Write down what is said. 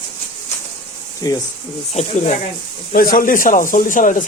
ঠিক আছে, সাইড করে দাও। ওই সলদি সরাও, সলদি সরাও এটা।